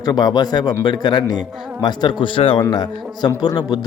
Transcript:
बाबासाहेब आंबेडकरांनी मास्तर कृष्णरावांना संपूर्ण बुद्ध.